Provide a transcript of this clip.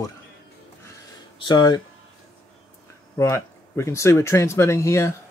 So, right, we can see we're transmitting here.